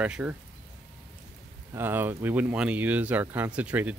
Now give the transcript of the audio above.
Pressure. We wouldn't want to use our concentrated